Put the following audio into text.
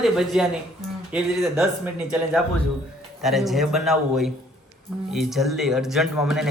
ભજીયાની એવી રીતે 10 મિનિટની ચેલેન્જ આપું છું. તારે જે બનાવવું હોય એ જલ્દી અર્જન્ટમાં મને.